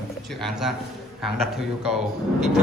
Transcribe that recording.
Chiếc án ra, hàng đặt theo yêu cầu kích thước.